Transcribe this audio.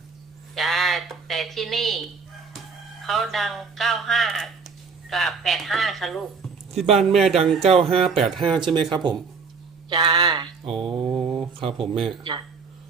จ้าแต่ที่นี่เขาดัง95กับ85ค่ะลูก ที่บ้านแม่ดัง9585ใช่ไหมครับผม จ้า อ๋อครับผมแม่ จ้า